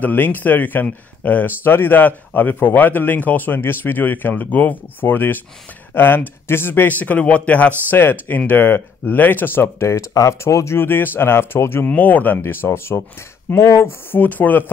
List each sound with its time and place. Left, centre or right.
0.0 s speech: left
1.6 s speech: left
8.0 s speech: left
9.8 s speech: left
10.8 s speech: left
11.9 s speech: left
12.4 s speech: left
13.6 s speech: left
14.1 s speech: left